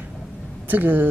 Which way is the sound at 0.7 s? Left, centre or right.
Right.